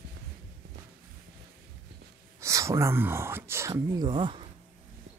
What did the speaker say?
소나무 참 이거.